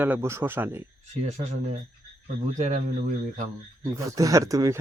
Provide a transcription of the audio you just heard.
লাগবো শ্মশানে। সিরা শ্মশানে ওই ভূতের আমি বই বই খামু। ভূতে আর তুমি।